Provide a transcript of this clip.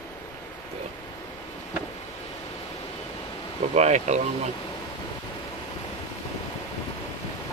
Bye-bye, Jalama.